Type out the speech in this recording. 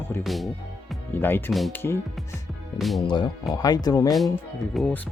그리고 이 나이트 몽키, 얘는 뭔가요? 하이드로맨, 그리고.